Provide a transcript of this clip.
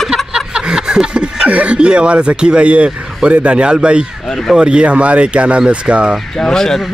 ये हमारे सखी भाई है और ये दानियाल भाई और ये हमारे क्या नाम है इसका?